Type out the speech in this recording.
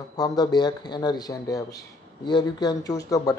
From the back and recent apps. Here you can choose the button.